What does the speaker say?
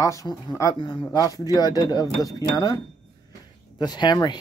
Last video I did of this piano, this hammer.